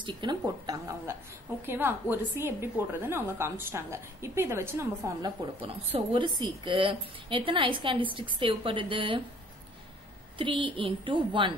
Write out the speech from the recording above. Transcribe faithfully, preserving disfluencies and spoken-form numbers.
ஸ்டிக்னு போட்டாங்க அவங்க. ஓகேவா? ஒரு சி எப்படி போடுறதுன்னு அவங்க காமிச்சிட்டாங்க. இப்போ இதை வச்சு நம்ம ஃபார்முலா போட போறோம். ஸோ ஒரு சிக்கு எத்தனை ice candy sticks தேவைப்படுது? Three into one.